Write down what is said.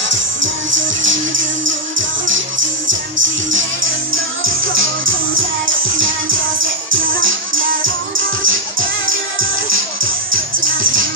맘속에 있는 그 무거운 짐 잠시 내려놓고 좀 자유롭게 난 저 새처럼 날 보고 싶다면.